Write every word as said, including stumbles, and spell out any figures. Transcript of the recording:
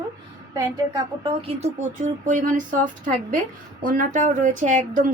প্যান্টের কাপড়টাও কিন্তু প্রচুর পরিমাণে সফট থাকবে। ওড়নাটাও রয়েছে একদম।